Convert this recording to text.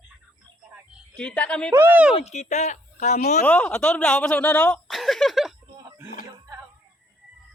Kita kami pa ano, kita. Kamot. Oh, ato na pa sa una, no?